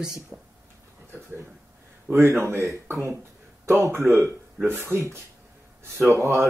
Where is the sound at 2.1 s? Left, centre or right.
Right.